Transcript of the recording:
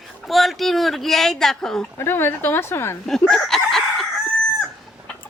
Poultry মুরগি, এই দেখো। ওটা তোমার সমান।